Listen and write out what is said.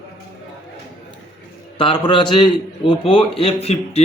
তারপরে আছে Oppo F15।